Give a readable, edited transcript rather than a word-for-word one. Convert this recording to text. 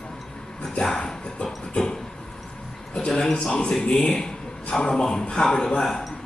กระจายกระตกกระจุก เพราะฉะนั้นสองสิ่งนี้ทำเรามองเห็นภาพไปเลยว่า